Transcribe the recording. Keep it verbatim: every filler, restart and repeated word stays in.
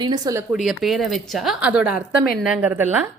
சொல்லக்கூடிய பேரை வச்சா அதோட அர்த்தம் என்னங்கிறதெல்லாம்.